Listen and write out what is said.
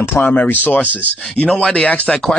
Primary sources. You know why they ask that question?